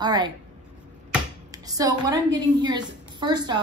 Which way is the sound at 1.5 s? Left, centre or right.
Centre.